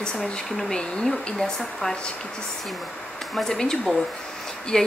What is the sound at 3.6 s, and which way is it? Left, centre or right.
A woman's voice, centre.